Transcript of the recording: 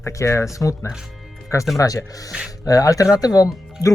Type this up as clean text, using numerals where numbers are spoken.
Takie smutne. W każdym razie, alternatywą.